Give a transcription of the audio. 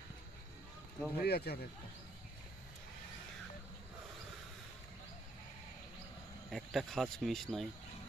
ধরে আছে আর একটা। একটা খাঁজ মিস নাই।